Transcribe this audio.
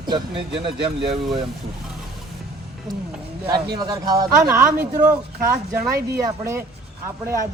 ચટણી જેને જેમ લેવી હોય એમ શું. ચટણી વગર ખાવા. અને હા મિત્રો, ખાસ જણાવી દઈએ આપણે.